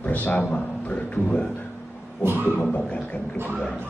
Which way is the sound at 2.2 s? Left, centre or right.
Right.